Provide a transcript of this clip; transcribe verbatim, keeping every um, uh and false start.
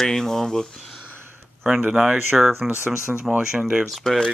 Along with Brenda Neischer from The Simpsons, Molly Shannon, David Spade.